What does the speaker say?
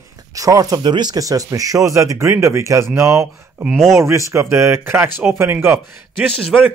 Chart of the risk assessment shows that the Grindavik has now more risk of the cracks opening up. This is very